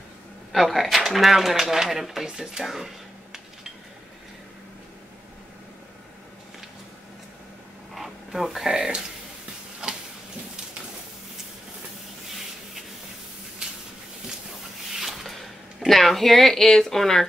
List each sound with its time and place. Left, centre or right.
0.5 s speech: centre
2.2 s speech: right
2.6 s speech: centre
7.9 s speech: centre
9.8 s a sound: right
15.0 s a sound: centre
15.9 s speech: centre